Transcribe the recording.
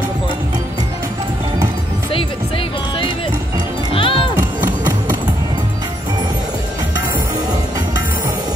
Before. Save it, save it, save it. Ah!